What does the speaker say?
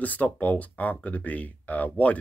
The stock bolts aren't going to be wide